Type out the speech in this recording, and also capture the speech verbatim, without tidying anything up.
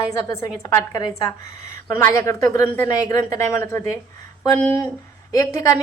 आहे सप्तशृंगीचा पाठ करायचा, पण माझ्याकडे तो ग्रंथ नाही, ग्रंथ नाही म्हणत होते. पण एक ठिकाणी.